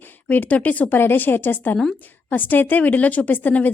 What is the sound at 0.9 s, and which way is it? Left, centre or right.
Speech, left.